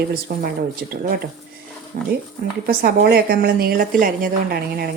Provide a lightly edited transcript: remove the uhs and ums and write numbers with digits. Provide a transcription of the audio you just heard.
Table spoon വെള്ളം ഒഴിച്ചിട്ടുള്ളൂ കേട്ടോ, മതി. നമുക്കിപ്പോൾ സബോളയൊക്കെ നമ്മൾ നീളത്തിൽ അരിഞ്ഞതുകൊണ്ടാണ് ഇങ്ങനെ.